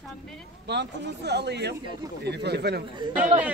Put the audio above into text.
Bantınızı alayım. Elif Hanım.